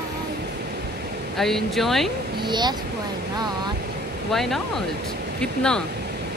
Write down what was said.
Are you enjoying? Yes, why not? Why not? कितना?